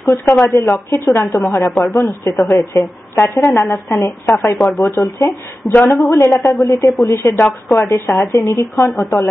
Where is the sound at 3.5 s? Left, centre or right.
Left.